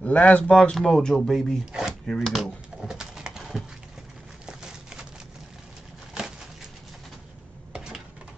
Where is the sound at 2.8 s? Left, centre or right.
Centre.